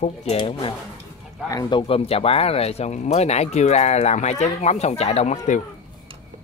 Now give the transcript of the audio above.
Phút về không ăn. Ăn tô cơm chà bá rồi xong mới nãy kêu ra làm hai chén nước mắm xong chạy đâu mất tiêu.